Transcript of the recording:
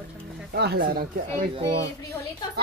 Ah, la gran que rico. Frijolitos.